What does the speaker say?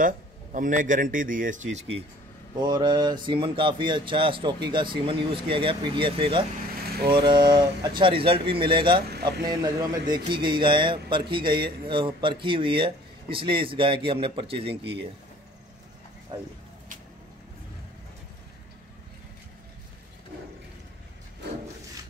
हमने गारंटी दी है इस चीज़ की। और सीमन काफ़ी अच्छा स्टॉकी का सीमन यूज़ किया गया PDFA का, और अच्छा रिजल्ट भी मिलेगा। अपने नज़रों में देखी गई गाय है, परखी हुई है, इसलिए इस गाय की हमने परचेजिंग की है। आइए।